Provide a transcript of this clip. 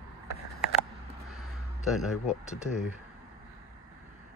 Don't know what to do.